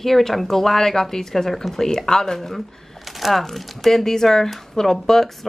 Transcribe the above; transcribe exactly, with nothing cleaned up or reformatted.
Here, which I'm glad I got these because they're completely out of them. Um, then these are little books,